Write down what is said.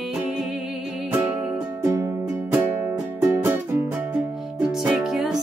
You take your